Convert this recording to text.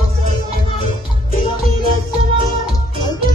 Cosas buenas, que la vida.